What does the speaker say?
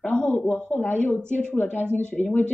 然后我后来又接触了占星学，因为这。